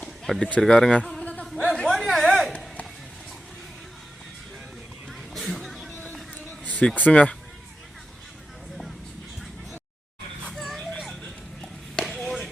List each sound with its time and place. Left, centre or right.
0.3 s speech: left
0.6 s speech: centre
1.2 s a sound: left
1.5 s chatter: centre
1.9 s a sound: centre
5.3 s vehicle: centre
6.7 s speech: left
10.5 s a sound: centre
12.0 s chop: centre